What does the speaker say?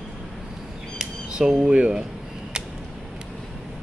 So weird.